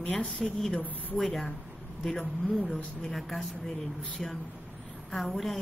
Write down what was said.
Me ha seguido fuera de los muros de la casa de la ilusión, ahora.